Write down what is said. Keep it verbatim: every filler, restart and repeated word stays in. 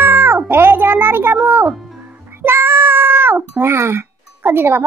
Eh, jangan lari kamu. No. Wah, kau tidak apa-apa.